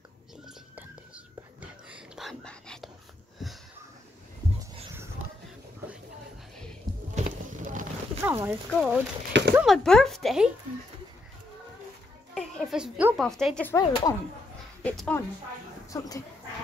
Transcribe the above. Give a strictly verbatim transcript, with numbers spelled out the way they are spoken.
He literally done this. He broke the Spider-Man head off. Oh my god. It's not my birthday. If it's your birthday, just wear it on. It's on. Something.